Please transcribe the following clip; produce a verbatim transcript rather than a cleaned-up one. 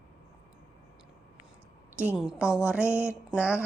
กิ่งปวเรศนะคะ